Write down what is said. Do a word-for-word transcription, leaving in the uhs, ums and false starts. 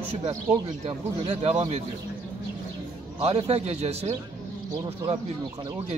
Musibet o günden bugüne devam ediyor. Arife gecesi oruçluğa bir gün kalıyor. O gece.